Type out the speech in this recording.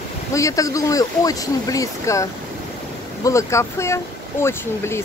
Но я так думаю, очень близко было кафе, очень близко.